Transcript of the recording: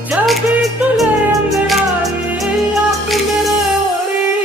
जब भी तू ले अंगड़ाई आप मेरे।